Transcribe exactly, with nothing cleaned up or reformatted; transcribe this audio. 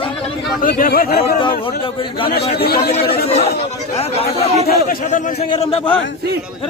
Vote দাও, vote দাও করে গ্রামে গ্রামে। সাধারণ মানুষের সঙ্গে এরকম ব্যবহার।